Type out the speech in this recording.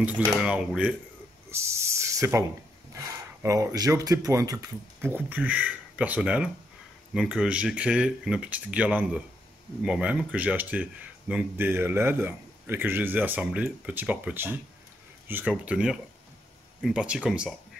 Vous allez l'enrouler, c'est pas bon. Alors j'ai opté pour un truc beaucoup plus personnel. Donc j'ai créé une petite guirlande moi-même que j'ai acheté donc des LED et que je les ai assemblés petit par petit jusqu'à obtenir une partie comme ça.